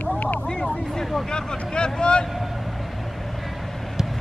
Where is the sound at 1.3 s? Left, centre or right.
Left.